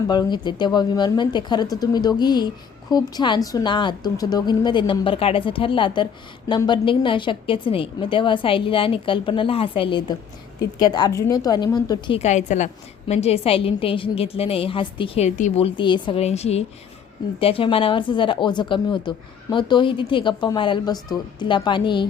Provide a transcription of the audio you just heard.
सांभाळून घेतले. तेव्हा विमल म्हणते, खरं तर तुम्ही दोघीही खूप छान सुना आहात. तुमच्या दोघींमध्ये नंबर काढायचा ठरला तर नंबर निघणं शक्यच नाही. मग तेव्हा सायलीला आणि कल्पनाला हसायला येतं. तितक्यात अर्जुन येतो आणि म्हणतो, ठीक आहे चला. म्हणजे सायलीने टेन्शन घेतलं नाही, हसती खेळती बोलती सगळ्यांशी, त्याच्या मनावरचं जरा ओझं कमी होतं. मग तोही तिथे गप्पा मारायला बसतो. तिला पाणी.